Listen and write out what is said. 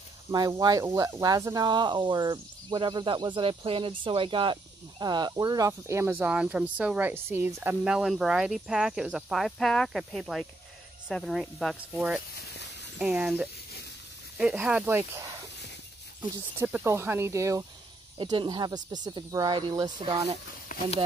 My white Lasagna or whatever that was that I planted. So I got ordered off of Amazon from Sow Right Seeds a melon variety pack. It was a 5-pack. I paid like $7 or $8 for it. And it had like just typical honeydew. It didn't have a specific variety listed on it. And then